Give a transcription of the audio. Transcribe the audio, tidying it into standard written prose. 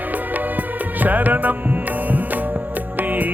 శరణం.